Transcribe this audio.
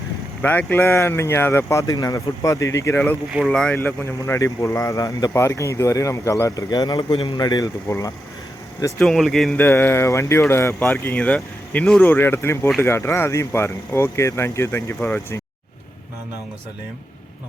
பேக்கில் நீங்கள் அதை பார்த்துக்கணும். அந்த ஃபுட்பாத் இடிக்கிற அளவுக்கு போடலாம், இல்லை கொஞ்சம் முன்னாடியும் போடலாம். அதான் இந்த பார்க்கிங் இது வரையும் நமக்கு அலாட் இருக்குது, அதனால் கொஞ்சம் முன்னாடி இழுத்து போடலாம். ஜஸ்ட்டு உங்களுக்கு இந்த வண்டியோட பார்க்கிங் இதை இன்னொரு ஒரு இடத்துலையும் போட்டு காட்டுறேன், அதையும் பாருங்கள். Okay, thank you, thank you for வாட்சிங். நான் தான் உங்கள் சலீம்.